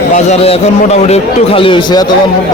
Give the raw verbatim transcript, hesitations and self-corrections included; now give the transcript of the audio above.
বাজারে এখন মোটামুটি একটু খালি হয়েছে, এতক্ষণ।